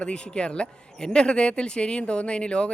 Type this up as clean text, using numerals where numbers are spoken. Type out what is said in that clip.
പ്രതീക്ഷിക്കാറില്ല. എന്റെ ഹൃദയത്തിൽ ശരിയും തോന്നുന്ന ഇനി ലോകം.